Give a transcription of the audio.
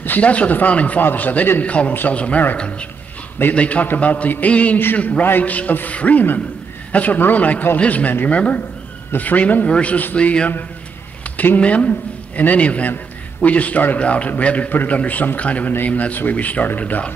See, that's what the Founding Fathers said. They didn't call themselves Americans. They talked about the ancient rights of freemen. That's what Moroni called his men. Do you remember? The freemen versus the kingmen. In any event, we just started out, and we had to put it under some kind of a name. That's the way we started it out.